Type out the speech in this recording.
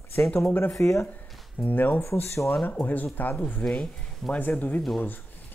Sem tomografia não funciona, o resultado vem, mas é duvidoso.